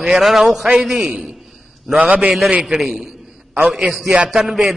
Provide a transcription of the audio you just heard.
غیره راوښیدي، نو هغه به یې لرې کړي او احتیاطاً به.